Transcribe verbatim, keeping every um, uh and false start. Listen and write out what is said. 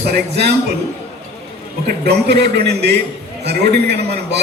For example, ఒక డొంక road ఉండింది. ఆ రోడ్డుని కనుక మనం బాగు.